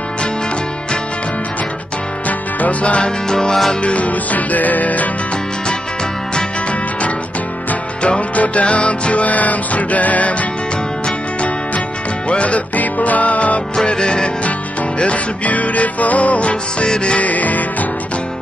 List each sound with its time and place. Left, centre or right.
2.2 s music: left
3.3 s music: centre
3.8 s music: left
8.4 s music: left
12.3 s music: left
13.8 s music: left
15.0 s music: left
17.2 s music: left